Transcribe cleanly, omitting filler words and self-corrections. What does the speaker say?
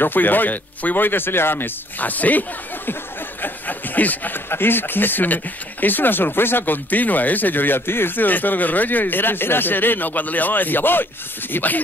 Yo fui boy de Celia Gámez. ¿Ah, sí? Es que es una sorpresa continua, ¿eh, señor Yatí? Este doctor Gorroño. Era sereno cuando le llamaba, decía: ¡voy!